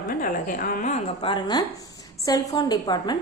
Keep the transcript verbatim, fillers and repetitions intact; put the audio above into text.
अलग है. ஆமாம், அங்கே பாருங்கள், செல்ஃபோன் டிபார்ட்மெண்ட்.